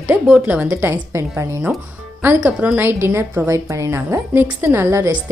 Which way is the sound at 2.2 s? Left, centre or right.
Right.